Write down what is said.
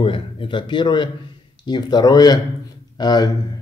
Это первое. И второе.